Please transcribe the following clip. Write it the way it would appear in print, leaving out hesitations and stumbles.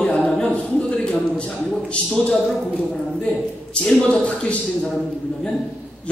하냐면 성도들에게 하는 것이 아니고 지도자들을 공격을 하는데 제일 먼저 타겟이 된 사람이 누구냐면.